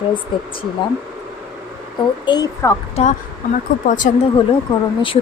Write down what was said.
Dress দেখছিলাম। তো এই ফ্রকটা আমার খুব পছন্দ হলো, গরমে।